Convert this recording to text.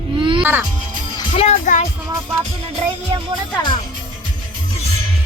Hello guys, നമ്മൾ പാപ്പിനെ drive ചെയ്യാൻ പോണ കാണാം.